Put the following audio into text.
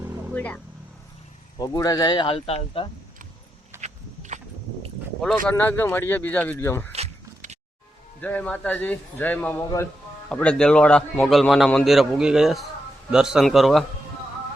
ભગુડા. ભગુડા જાય હાલતા હાલતા. ફોલો કરી નાખજો, મળીએ બીજા વિડીયોમાં. જય માતાજી, જય મા મોગલ. આપણે દેલવાડા મોગલમાના મંદિરે પૂગી ગયા દર્શન કરવા.